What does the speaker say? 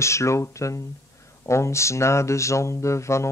Besloten ons na de zonde van.